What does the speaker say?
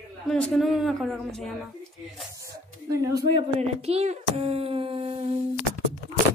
Bueno, es que no me acuerdo cómo se llama. Bueno, os voy a poner aquí.